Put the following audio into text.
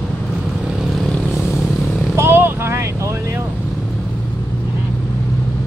โป๊ะเขาให้โตเร็ว